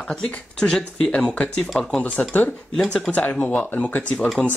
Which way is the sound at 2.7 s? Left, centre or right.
Centre.